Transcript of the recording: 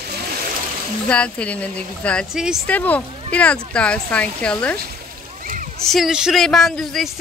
Düzelt elini de güzelce. İşte bu. Birazcık daha sanki alır. Şimdi şurayı ben düzleştireyim.